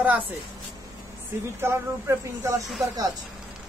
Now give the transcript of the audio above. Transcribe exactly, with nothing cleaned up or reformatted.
আছে সিভিট কালারের উপরে পিঙ্ক কালার সুতার কাজ।